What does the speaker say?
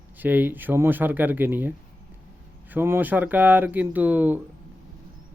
সেই সৌম্য সরকারকে নিয়ে। সৌম্য সরকার কিন্তু।